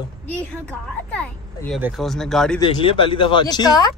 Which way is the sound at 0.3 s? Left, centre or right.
Centre.